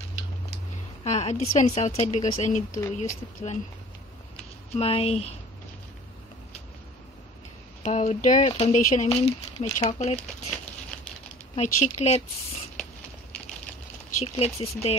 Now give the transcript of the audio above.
This one is outside because I need to use this one. My powder, foundation, I mean, my chocolate, my chiclets. Chiclets is there.